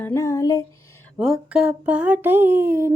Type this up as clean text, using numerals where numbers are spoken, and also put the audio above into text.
ప్రాణాలే ఒక్క పాటై.